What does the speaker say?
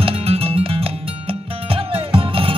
(no speech)